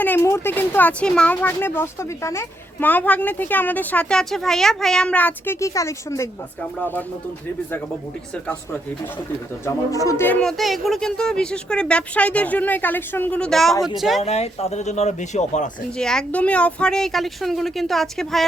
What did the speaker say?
এই মুহূর্তে কিন্তু আছি মা ভাগ্নে বস্ত্রবিতানে। মা ভাগ্নে থেকে আমাদের সাথে আছে ভাইয়া। ভাইয়া, আমরা আজকে কি কালেকশন দেখব? আজকে আমরা আবার নতুন থ্রি পিস দেখাবো, বুটিক্সের কাজ করা থ্রি পিস, সুতির ভিতর জামা। সুতির মধ্যে। এগুলো কিন্তু বিশেষ করে ব্যবসায়ীদের জন্য এই কালেকশনগুলো দেওয়া হচ্ছে। যারা নেয় তাদের জন্য আরো বেশি অফার আছে। যে একদমই অফারে এই কালেকশনগুলো কিন্তু আজকে ভাইয়া।